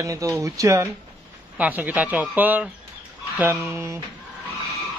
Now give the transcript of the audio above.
Itu hujan, langsung kita chopper dan.